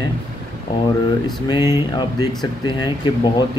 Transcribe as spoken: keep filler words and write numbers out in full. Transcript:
और इसमें आप देख सकते हैं कि बहुत।